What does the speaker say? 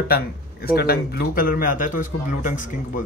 टंग, इसका टंग blue colour में आता है तो इसको blue tongue skink बोलते हैं।